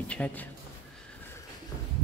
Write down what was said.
Мечеть.